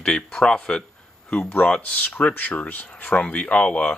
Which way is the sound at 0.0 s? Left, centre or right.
Centre.